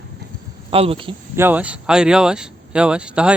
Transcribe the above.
Al bakayım. Yavaş. Hayır, yavaş. Yavaş. Daha.